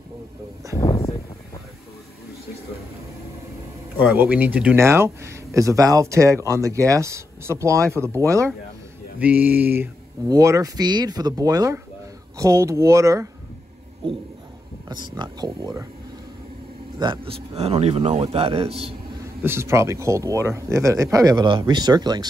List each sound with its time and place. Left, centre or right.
0.7 s a sound: centre
4.0 s speech: centre
9.2 s speech: centre
15.1 s speech: centre
17.0 s speech: right
19.4 s speech: centre